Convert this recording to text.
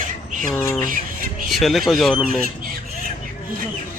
ছেলে কয়জন আপনার? দুজন।